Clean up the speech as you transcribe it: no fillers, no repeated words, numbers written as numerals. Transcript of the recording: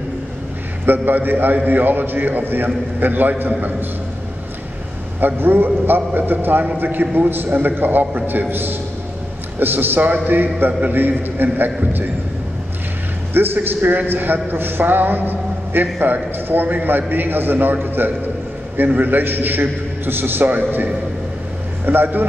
But by the ideology of the Enlightenment. I grew up at the time of the kibbutz and the cooperatives, a society that believed in equity. This experience had profound impact, forming my being as an architect in relationship to society. And I do